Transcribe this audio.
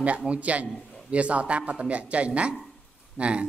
មៈមកចេញវាសោតាបត្តមៈចេញណាណា។